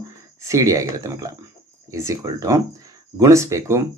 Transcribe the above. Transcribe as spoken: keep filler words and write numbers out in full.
C D ಆಗಿರುತ್ತೆ ಮಕ್ಕಳ. Is equal to ಗುಣಿಸ್ಬೇಕು.